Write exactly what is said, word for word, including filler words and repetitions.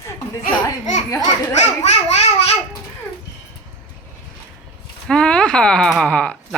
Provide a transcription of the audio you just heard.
இந்த சாணி. ஆஹா.